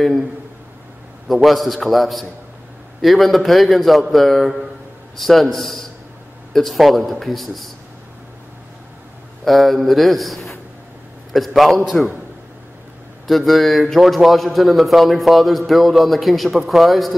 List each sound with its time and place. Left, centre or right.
1.2 s a man's voice: centre
9.4 s a man's voice: centre
13.3 s a man's voice: centre